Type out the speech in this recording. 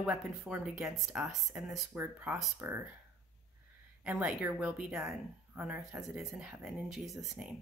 Weapon formed against us and this word prosper, and let your will be done on earth as it is in heaven. In Jesus' name.